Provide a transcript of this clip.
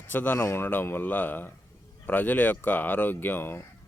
పచ్చదనం ఉండడం వల్ల ప్రజల యొక్క ఆరోగ్యం.